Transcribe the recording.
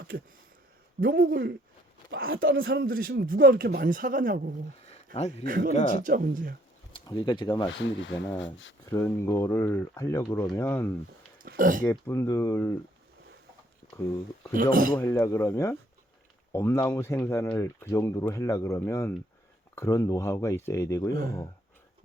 이렇게 묘목을 막 다른 사람들이 심으면 누가 그렇게 많이 사가냐고. 아, 그러니까 그거는 진짜 문제야. 그러니까 제가 말씀드리잖아. 그런 거를 하려 그러면 가게분들 그 정도 하려 그러면 엄나무 생산을 그 정도로 하려 그러면 그런 노하우가 있어야 되고요.